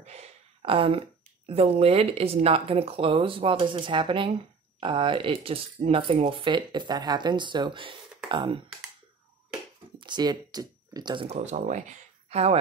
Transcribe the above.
The lid is not going to close while this is happening. Nothing will fit if that happens. So, see, it doesn't close all the way. However,